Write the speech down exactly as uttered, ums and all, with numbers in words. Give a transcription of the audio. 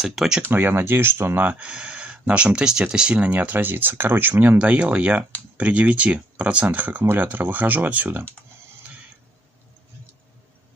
Точек, но я надеюсь, что на нашем тесте это сильно не отразится. Короче, мне надоело, я при девяти процентах аккумулятора выхожу отсюда.